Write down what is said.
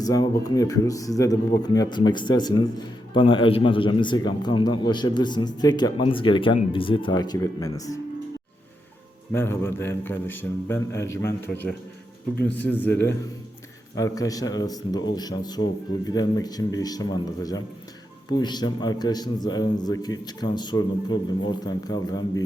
Yıldızlama bakımı yapıyoruz. Sizler de bu bakımı yaptırmak isterseniz bana Ercüment Hocam Instagram kanalından ulaşabilirsiniz. Tek yapmanız gereken bizi takip etmeniz. Merhaba değerli kardeşlerim, ben Ercüment Hoca. Bugün sizlere arkadaşlar arasında oluşan soğukluğu gidermek için bir işlem anlatacağım. Bu işlem arkadaşınızla aranızdaki çıkan sorunu, problemi ortadan kaldıran bir